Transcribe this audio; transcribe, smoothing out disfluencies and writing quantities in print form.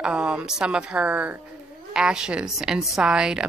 Some of her ashes inside of